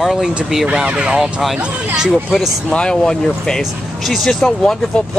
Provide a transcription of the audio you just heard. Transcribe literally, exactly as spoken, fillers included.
Darling to be around at all times. She will put a smile on your face. She's just a wonderful